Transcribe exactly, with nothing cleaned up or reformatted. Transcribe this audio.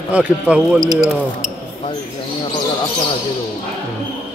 آه كيبقى هو اللي آه. يعني الرؤية الأخيرة ديالو.